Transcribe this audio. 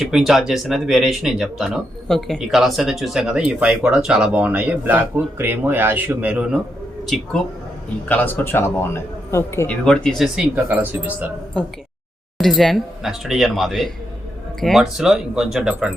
Shipping charges అనేది variation నేను చెప్తాను. ఈ కలర్స్ అయితే చూసాం కదా, ఈ ఫైవ్ కూడా చాలా బాగున్నాయి. Black, cream, ash, maroon, చిక్కు, ఈ కలర్స్ కూడా చాలా బాగున్నాయి. ఇవి కూడా తీసేసి ఇంకా కలర్స్ చూపిస్తాను. Okay, design. Next design Madhavi. Birds లో ఇంకొంచెం డిఫరెంట్.